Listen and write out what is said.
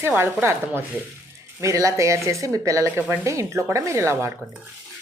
వాళ్ళు కూడా అర్థమవుతుంది. మీరు ఇలా తయారు చేసి మీ పిల్లలకి ఇవ్వండి, ఇంట్లో కూడా మీరు ఇలా వాడుకోండి.